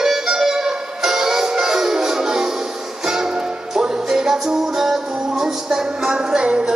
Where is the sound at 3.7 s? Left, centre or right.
Centre.